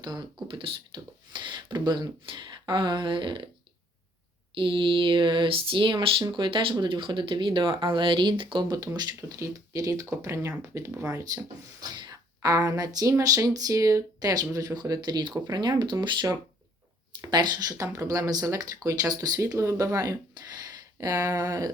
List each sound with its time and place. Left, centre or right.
0.0 s speech: right
0.4 s speech: right
4.5 s speech: right
9.0 s speech: right
17.3 s speech: right